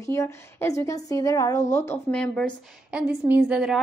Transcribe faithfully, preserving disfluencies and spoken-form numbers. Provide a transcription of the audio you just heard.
Here, as you can see, there are a lot of members, and this means that there are